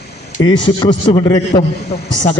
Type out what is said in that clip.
യേശു ക്രിസ്തുവിന്റെ രക്തം.